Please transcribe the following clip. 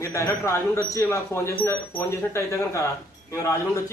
మీరు డైరెక్ట్ రాజమండ్రి వచ్చి మాకు ఫోన్ చేసినట్టు అయితే కనుక మేము రాజమండ్రి వచ్చి.